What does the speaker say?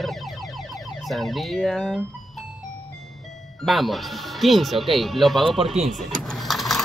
Sandía. Vamos, 15, ok, lo pagó por 15.